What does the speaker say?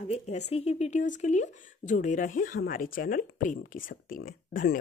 आगे ऐसे ही वीडियोज़ के लिए जुड़े रहें हमारे चैनल प्रेम की शक्ति में। धन्यवाद।